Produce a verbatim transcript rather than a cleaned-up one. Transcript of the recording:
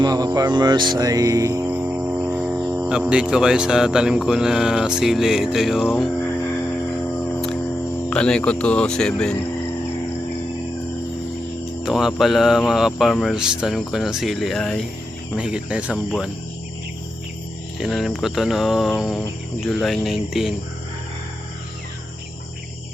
Mga ka-farmers, ay update ko kayo sa tanim ko na sili. Ito yung Kaneko two oh seven. Ito nga pala mga ka-farmers, tanim ko na sili ay mahigit na isang buwan. Tinanim ko to noong July nineteen.